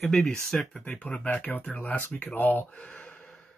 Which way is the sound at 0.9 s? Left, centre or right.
Left.